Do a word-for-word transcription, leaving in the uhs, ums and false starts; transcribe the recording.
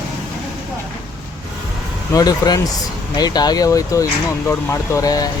ನೋಡಿ friends, night ಆಗೇ ಹೋಯ್ತು, ಇನ್ನೂ ಅನ್ಲೋಡ್ ಮಾಡ್ತವ್ರೆ.